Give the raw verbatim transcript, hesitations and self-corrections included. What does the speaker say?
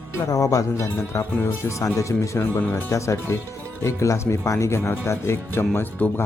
आपला रवा भाजून झाल्यानंतर आपण व्यवस्थित सांज्याचे मिश्रण बनवूया. त्यासाठी एक ग्लास मी पाणी घेणार, त्यात एक चम्मच तूप.